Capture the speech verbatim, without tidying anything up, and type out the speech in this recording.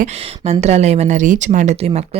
ಮಂತ್ರಾಲಯವನ್ನು reach ಮಾಡಿದ್ವಿ. ಮಕ್ಕಳು.